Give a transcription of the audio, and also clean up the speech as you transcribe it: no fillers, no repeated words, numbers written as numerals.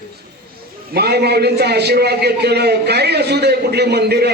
माय माऊलींचा आशीर्वाद घेतलेलं, काही असू दे, कुठली मंदिर.